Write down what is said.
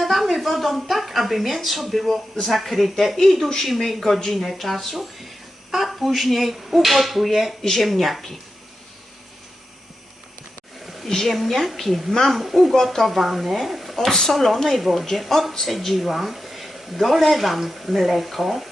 Zalewamy wodą tak, aby mięso było zakryte i dusimy godzinę czasu, a później ugotuję ziemniaki. Ziemniaki mam ugotowane w osolonej wodzie, odcedziłam, dolewam mleko.